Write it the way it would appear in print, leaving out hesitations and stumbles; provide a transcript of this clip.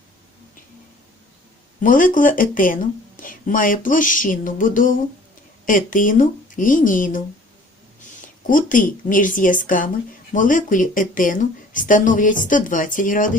Молекула етену має площинну будову, етину – лінійну. Кути між зв'язками молекулі етену становлять 120 градусів.